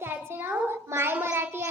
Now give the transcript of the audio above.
त्याचे नाव माय मराठी.